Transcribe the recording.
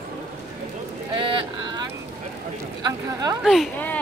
Ankara?